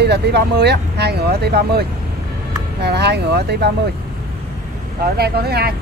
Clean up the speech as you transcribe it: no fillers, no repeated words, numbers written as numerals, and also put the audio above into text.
Là T30 á, hai ngựa T30. Này là hai ngựa T30. Rồi đây con thứ hai.